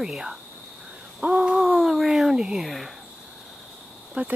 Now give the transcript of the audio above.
All around here. But the